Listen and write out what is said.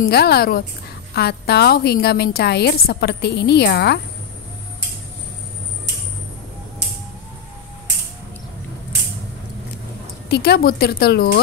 Hingga larut atau hingga mencair seperti ini ya. 3 butir telur.